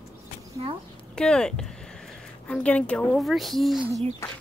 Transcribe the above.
No. Good. I'm gonna go over here.